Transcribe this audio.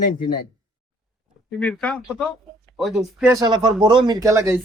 99। মিরকা কত? ওই তো স্পেশাল অফার, বড় মিরকা লাগাইছি।